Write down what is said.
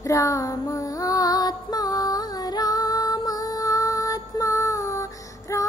Ram आत्मा राम आत्मा.